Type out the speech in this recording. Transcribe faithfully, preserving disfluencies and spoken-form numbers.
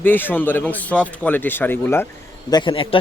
খুবই সুন্দর এবং সফট কোয়ালিটির শাড়িগুলা দেখেন একটা।